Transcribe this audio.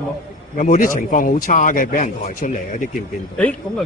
有冇啲情況好差嘅，俾人抬出嚟嗰啲見唔見到？咁啊。